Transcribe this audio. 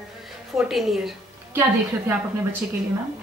14 year. क्या देख रहे थे आप अपने बच्चे के लिए मैम?